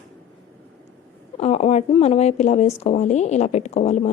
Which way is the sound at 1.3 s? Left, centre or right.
Left.